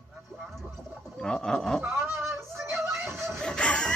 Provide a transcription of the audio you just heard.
Oh.